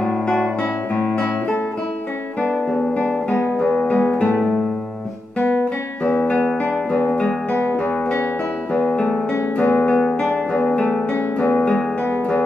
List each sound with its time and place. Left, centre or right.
0.0 s guitar: centre
2.4 s guitar: left
3.6 s music: left
5.4 s music: left
6.4 s music: centre
8.9 s music: left
9.6 s music: left
9.8 s music: left